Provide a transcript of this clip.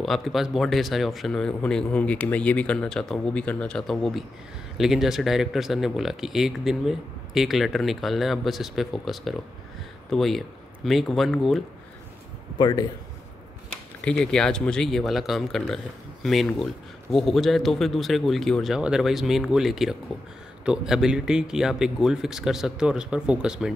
आपके पास बहुत ढेर सारे ऑप्शन होंगे कि मैं ये भी करना चाहता हूँ, वो भी करना चाहता हूँ, वो भी। लेकिन जैसे डायरेक्टर सर ने बोला कि एक दिन में एक लेटर निकालना है, आप बस इस पर फोकस करो। तो वही है, make one goal per day, ठीक है, कि आज मुझे ये वाला काम करना है, मेन गोल। वो हो जाए तो फिर दूसरे गोल की ओर जाओ, otherwise main goal एक ही रखो। तो एबिलिटी कि आप एक गोल फिक्स कर सकते हो और उस पर फोकस मेंटेन।